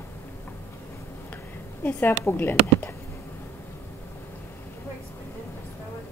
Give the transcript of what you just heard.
Е, сега погледнете.